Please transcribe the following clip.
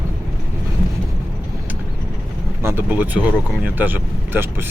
Надо було цього року мені теж посіяти.